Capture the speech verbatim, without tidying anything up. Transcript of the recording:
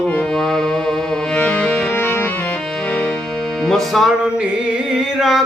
વાળો મસાણની.